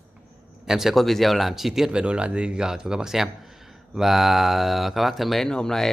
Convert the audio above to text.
Em sẽ có video làm chi tiết về đôi loa JG cho các bác xem. Và các bác thân mến, hôm nay.